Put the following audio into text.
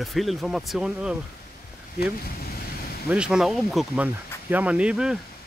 Fehlinformationen geben. Und wenn ich mal nach oben gucke, man, hier haben wir Nebel.